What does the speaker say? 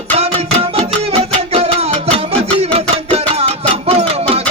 சாமி சாம்ப சிவ சங்கரா, சாம்ப சிவ சங்கரா, சம்போ.